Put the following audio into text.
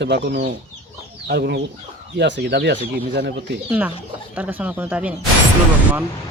বা কোনো আর কোনো ই আছে কি, দাবি আছে কি মিজানের প্রতি? না, তার কাছে আমার কোনো দাবি নেই। রহমান।